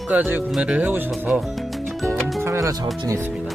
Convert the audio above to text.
까지 구매를 해오셔서 지금 카메라 작업 중에 있습니다.